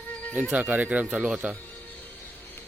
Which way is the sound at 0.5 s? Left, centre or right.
Right.